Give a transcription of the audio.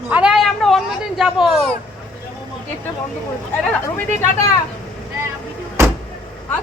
আরে আমরা অন্যদিন যাবো, গেটটা বন্ধ করে। আরে রুমিদি, টাটা।